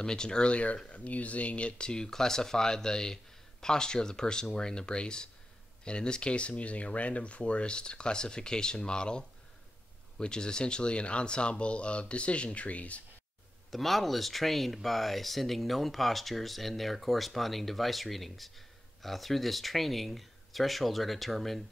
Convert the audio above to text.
I mentioned earlier, I'm using it to classify the posture of the person wearing the brace. And in this case, I'm using a random forest classification model, which is essentially an ensemble of decision trees. The model is trained by sending known postures and their corresponding device readings. Through this training, thresholds are determined.